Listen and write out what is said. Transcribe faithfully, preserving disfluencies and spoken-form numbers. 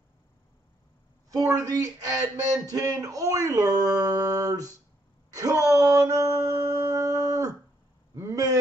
For the Edmonton Oilers, Connor